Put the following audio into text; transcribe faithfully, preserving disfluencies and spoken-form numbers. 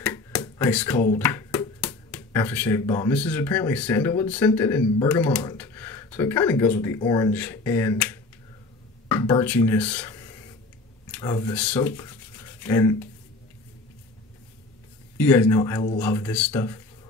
Ice cold aftershave balm. This is apparently sandalwood scented and bergamot. So it kind of goes with the orange and birchiness of the soap. And you guys know I love this stuff.